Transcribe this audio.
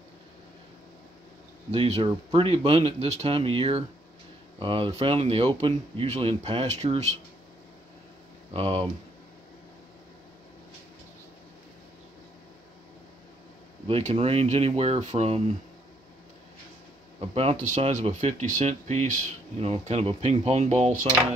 These are pretty abundant this time of year. They're found in the open, usually in pastures. They can range anywhere from about the size of a 50-cent piece, you know, kind of a ping pong ball size.